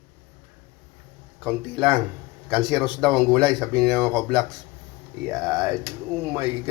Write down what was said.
Kaunti lang. Cancerous daw ang gulay, sabi nila mga Koblaks. Yan. Oh my God.